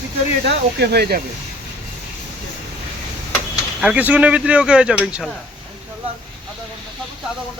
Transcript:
ভিতরে এটা ওকে হয়ে যাবে। আর কিছুক্ষণের ভিতরে ওকে হয়ে যাবে ইনশাল্লাহ। ইনশাআল্লাহ আধা ঘন্টা, সর্বোচ্চ আধা ঘন্টা।